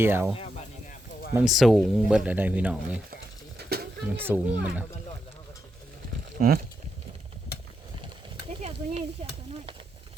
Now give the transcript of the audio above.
ยว มันสูงเบิดแล้วได้พี่น้องเอ้ย มันสูงเบิดแล้ว หือ จะเสียตัวใหญ่หรือเสียตัวน้อย